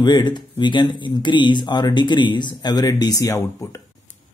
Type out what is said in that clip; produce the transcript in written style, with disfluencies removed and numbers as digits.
Width, we can increase or decrease average DC output.